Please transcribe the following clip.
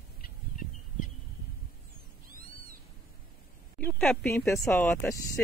E o capim, pessoal, ó, tá cheio.